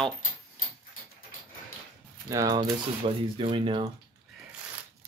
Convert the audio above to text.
Now this is what he's doing now.